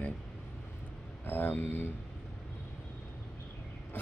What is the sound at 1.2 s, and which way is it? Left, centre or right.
Speech, left.